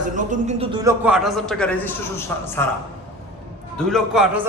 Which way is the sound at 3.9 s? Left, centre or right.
Centre.